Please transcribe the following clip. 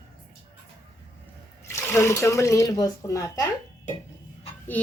2 చెంబులు నీళ్ళు పోసుకున్నాక ఈ